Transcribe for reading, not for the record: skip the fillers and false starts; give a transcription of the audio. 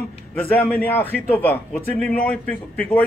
וזה המניעה הכי טובה. רוצים למנוע פיגועים.